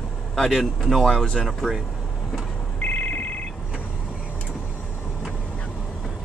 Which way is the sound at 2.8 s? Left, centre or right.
Left.